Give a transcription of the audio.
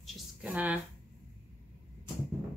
Just gonna